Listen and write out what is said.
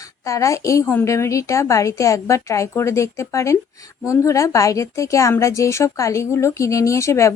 তারা এই হোম রেমেডিটা বাড়িতে একবার ট্রাই করে দেখতে পারেন। বন্ধুরা, বাইরের থেকে আমরা যেই সব কালিগুলো কিনে নিয়ে এসে